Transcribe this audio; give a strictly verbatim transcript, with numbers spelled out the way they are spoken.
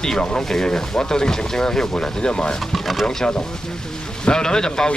帝王拢摕个，我倒顶清清啊歇困啊，真正嘛，也不用车动。来，有人欲食鲍鱼。